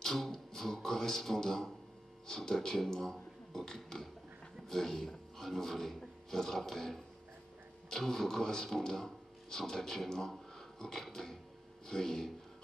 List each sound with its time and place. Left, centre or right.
0.0 s music: centre
2.2 s speech: centre